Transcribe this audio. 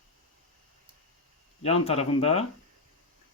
Yan tarafında.